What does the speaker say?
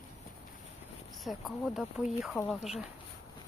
Все, колода поїхала вже.